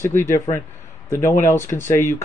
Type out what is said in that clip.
Different that no one else can say you.